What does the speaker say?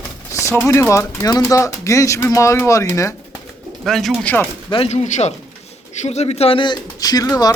Sabuni var. Yanında genç bir mavi var yine. Bence uçar. Bence uçar. Şurada bir tane kirli var.